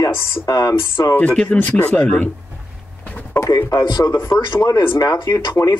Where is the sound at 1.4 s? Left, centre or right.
Left.